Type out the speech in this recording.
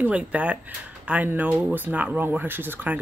Like that. I know what's not wrong with her. She's just crying.